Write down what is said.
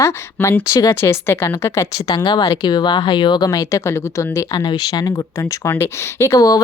మంచిగా చేస్తే కనుక ఖచ్చితంగా వారికి వివాహ యోగం అయితే కలుగుతుంది అన్న విషయాన్ని గుర్తుంచుకోండి. ఇక.